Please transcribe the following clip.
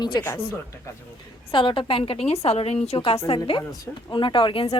নিচে কাজ। সুন্দর একটা কাজের মধ্যে। সালোয়ারটা প্যান কাটিং এ, সালোয়ারের নিচেও কাজ থাকবে। কাজ আছে। ওনাটা অর্গানজার।